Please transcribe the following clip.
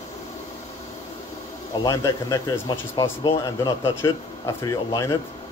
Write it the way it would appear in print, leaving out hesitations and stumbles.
Align that connector as much as possible and do not touch it after you align it.